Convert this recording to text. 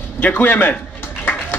Děkujeme.